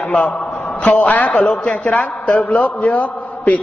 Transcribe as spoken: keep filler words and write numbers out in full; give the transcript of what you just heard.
មកធម៌អាក៏លោកចេះច្រើនទៅលោកយកពី។